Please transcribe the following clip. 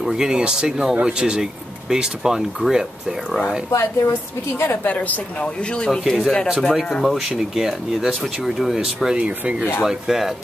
We're getting a signal which is based upon grip there, right? But we can get a better signal. Usually we do get a better... So make the motion again. Yeah, that's what you were doing, is spreading your fingers like that.